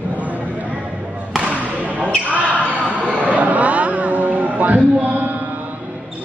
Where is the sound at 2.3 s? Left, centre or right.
Right.